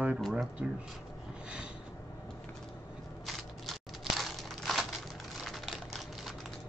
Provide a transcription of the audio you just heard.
Raptors.